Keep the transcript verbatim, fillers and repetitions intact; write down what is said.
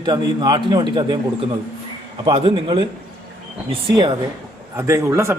ഈ നാട്ടിന് വേണ്ടിയിട്ട് അദ്ദേഹം കൊടുക്കുന്നത്. അപ്പോൾ അത് നിങ്ങൾ മിസ് ചെയ്യാതെ അദ്ദേഹം ഉള്ള സമയത്ത്.